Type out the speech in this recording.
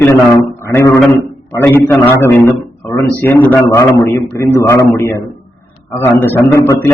நாம் அனைவருடன் பழகித்தான் ஆக வேண்டும். அவருடன் சேர்ந்துதான் வாழ முடியும், பிரிந்து வாழ முடியாது. ஆக அந்த சந்தர்ப்பத்தில்.